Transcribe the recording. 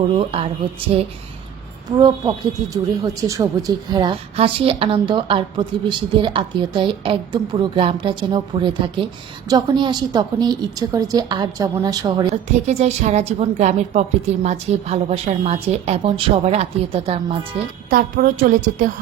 গরু আর হচ্ছে পুরো প্রকৃতি জুড়ে হচ্ছে সবুজে ঘেরা। হাসি, আনন্দ আর প্রতিবেশীদের আত্মীয়তায় একদম পুরো গ্রামটা যেন ভরে থাকে। যখনই আসি তখনই ইচ্ছে করে যে আর যাব না শহরে, থেকে যাই সারা জীবন গ্রামের প্রকৃতির মাঝে, ভালোবাসার মাঝে এবং সবার আত্মীয়তার মাঝে। তারপরও চলে যেতে।